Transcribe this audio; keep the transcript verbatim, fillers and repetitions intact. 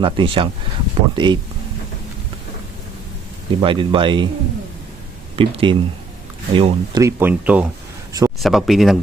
Natin siyang forty-eight divided by fifteen, ayun, three point two. So sa pagpili ng